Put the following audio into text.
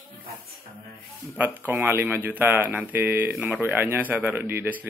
4,5 juta. Nanti nomor WA-nya saya taruh di deskripsi.